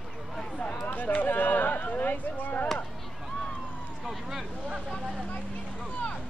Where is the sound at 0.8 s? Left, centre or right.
Left.